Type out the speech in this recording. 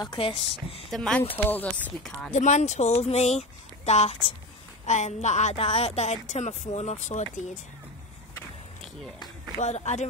Chris. The man told us we can't. The man told me that I had to turn my phone off, so I did. Yeah. But I didn't.